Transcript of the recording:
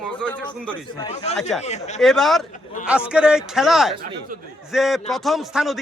আচ্ছা, এবার আজকের এই খেলায় যে প্রথম স্থান।